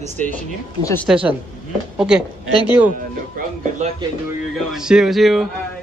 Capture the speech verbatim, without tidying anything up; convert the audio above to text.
The station here. Inside station. Okay, thank you. Uh, no problem. Good luck getting to where you're going. See you, see you. Bye.